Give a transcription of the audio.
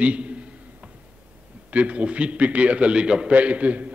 Det profitbegær, der ligger bag det.